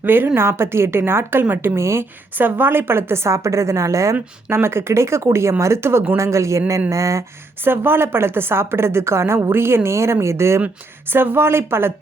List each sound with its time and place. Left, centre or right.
0.0 s a woman's voice: right
2.4 s a woman's voice: right
4.1 s a woman's voice: right
7.6 s a woman's voice: right
11.1 s a woman's voice: right